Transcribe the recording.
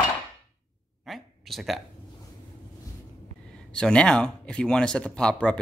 All right, just like that. So now, if you want to set the PopperUp